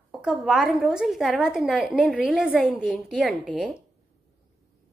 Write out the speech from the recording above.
ఒక వారం రోజుల తర్వాత నేను రియలైజ్ అయింది ఏంటి అంటే,